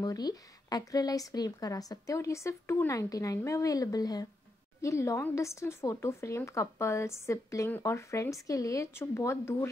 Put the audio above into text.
Memory एक्रिलाइज frame करा सकते हैं और ये सिर्फ 299 में अवेलेबल है। ये long distance photo frame couple, sibling और फ्रेंड्स के लिए जो बहुत दूर।